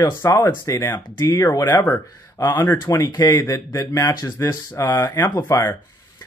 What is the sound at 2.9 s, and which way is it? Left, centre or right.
Mantra, left.